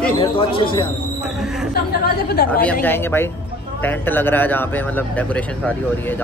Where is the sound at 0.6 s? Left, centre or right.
Centre.